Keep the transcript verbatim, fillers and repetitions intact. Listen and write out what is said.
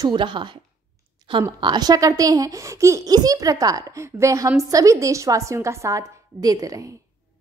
छू रहा है। हम आशा करते हैं कि इसी प्रकार वे हम सभी देशवासियों का साथ देते रहें।